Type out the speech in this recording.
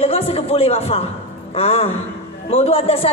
Le cose che voleva fare. Ah, ma tu adesso.